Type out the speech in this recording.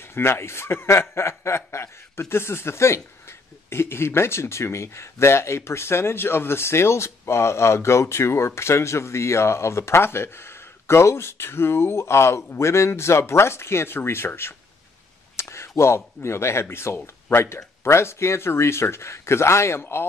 Knife. But this is the thing. He mentioned to me that a percentage of the sales go to, or percentage of the profit goes to women's breast cancer research. Well, you know, that had me sold right there. Breast cancer research, because I am all